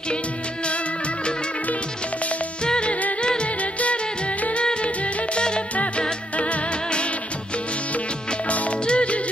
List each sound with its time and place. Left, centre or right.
2.6 s music: left
3.8 s music: left
4.8 s music: left
6.3 s music: left
8.5 s music: left